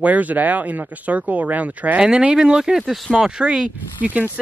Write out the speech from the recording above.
wears it out in like a circle around the trap. And then even looking at this small tree, you can see